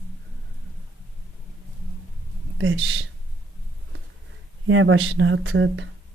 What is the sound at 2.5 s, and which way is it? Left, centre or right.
Speech, right.